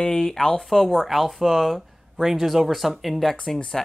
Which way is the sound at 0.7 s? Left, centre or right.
Centre.